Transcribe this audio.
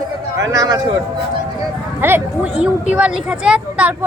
না না ছোট। আরে ও ইউটিউবার লিখেছে তারপর।